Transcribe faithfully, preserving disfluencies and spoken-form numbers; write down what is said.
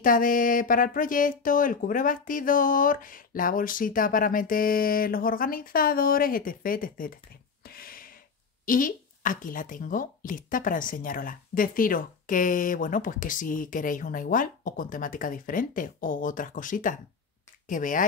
De, para el proyecto, el cubre bastidor, la bolsita para meter los organizadores, etcétera, etcétera, etcétera. Y aquí la tengo lista para enseñarosla. Deciros que, bueno, pues que si queréis una igual o con temática diferente o otras cositas que veáis.